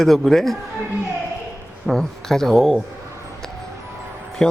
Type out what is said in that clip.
도 그래? 어, 가자. 오.